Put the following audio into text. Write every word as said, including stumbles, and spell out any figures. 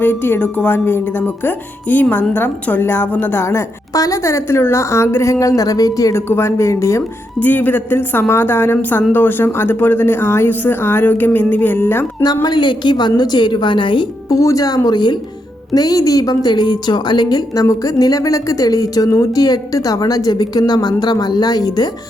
നിറവേറ്റിയെടുക്കുവാൻ വേണ്ടി നമുക്ക് ഈ മന്ത്രം ചൊല്ലാവുന്നതാണ്. പലതരത്തിലുള്ള ആഗ്രഹങ്ങൾ നിറവേറ്റിയെടുക്കുവാൻ വേണ്ടിയും ജീവിതത്തിൽ സമാധാനം, സന്തോഷം, അതുപോലെ തന്നെ ആയുസ്, ആരോഗ്യം എന്നിവയെല്ലാം നമ്മളിലേക്ക് വന്നു ചേരുവാനായി പൂജാമുറിയിൽ നെയ് ദീപം തെളിയിച്ചോ അല്ലെങ്കിൽ നമുക്ക് നിലവിളക്ക് തെളിയിച്ചോ നൂറ്റിയെട്ട് തവണ ജപിക്കുന്ന മന്ത്രമല്ല ഇത്.